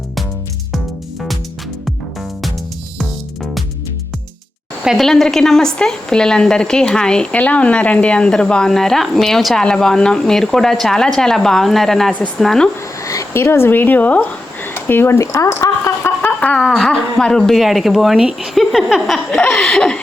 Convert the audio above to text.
పెద్దలందరికీ నమస్తే, పిల్లలందరికీ హాయ్. ఎలా ఉన్నారండి? అందరూ బాగున్నారా? మేము చాలా బాగున్నాం. మీరు కూడా చాలా చాలా బాగున్నారని ఆశిస్తున్నాను. ఈరోజు వీడియో ఇదిగోండి. ఆహా, మా రుబ్బిగాడికి బోణి.